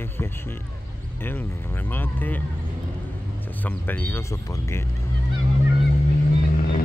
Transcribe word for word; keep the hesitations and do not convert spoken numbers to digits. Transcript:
Allí el remate. Son peligrosos porque.